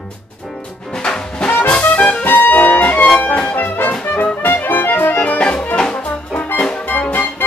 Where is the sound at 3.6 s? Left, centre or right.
Left.